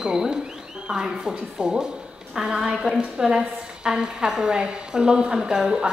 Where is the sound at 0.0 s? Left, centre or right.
Centre.